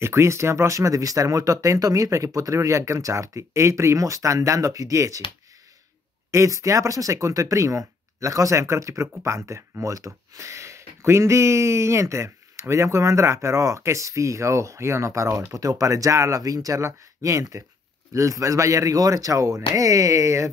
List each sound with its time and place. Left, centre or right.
0.0 s speech: right
6.3 s speech: right
15.5 s speech: right